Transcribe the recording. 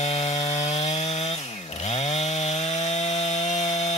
(no speech)